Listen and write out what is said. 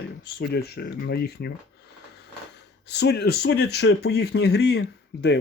Судячи по їхній грі, дивно.